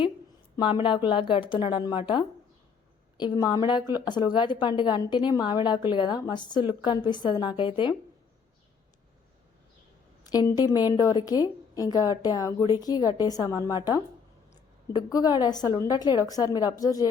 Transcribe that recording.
మామిడాకులాగా కడుతున్నాడు అనమాట. ఇవి మామిడాకులు, అసలు ఉగాది పండుగ అంటేనే మామిడాకులు కదా, మస్తు లుక్ అనిపిస్తుంది నాకైతే. ఇంటి మెయిన్ డోర్కి ఇంకా గుడికి కట్టేసామన్నమాట. డుగ్గుగాడు అసలు ఉండట్లేడు, ఒకసారి మీరు అబ్జర్వ్.